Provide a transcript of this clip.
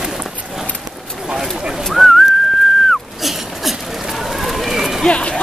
Yeah.